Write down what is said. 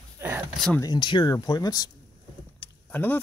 At some of the interior appointments. Another